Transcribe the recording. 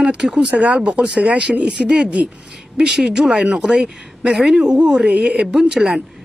Sanadkii 1998-dii bishii Julay noqday madaxweynihii ugu horreeyey ee Puntland.